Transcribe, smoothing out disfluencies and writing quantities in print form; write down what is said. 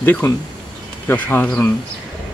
দেখুন কি অসাধারণ।